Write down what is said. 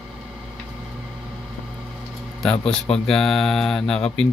Tapos pagka nakapindot